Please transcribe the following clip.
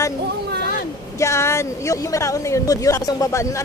Oo nga. Diyan. Yung tao na yun, yun. Tapos yung baba,